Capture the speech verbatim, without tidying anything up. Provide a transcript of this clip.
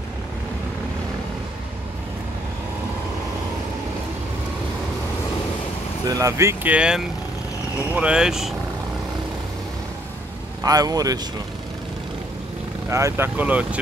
Sunt la weekend cu Mureș. Hai, Mureșul. Hai acolo.